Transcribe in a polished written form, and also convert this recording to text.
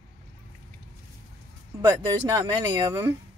But there's not many of them.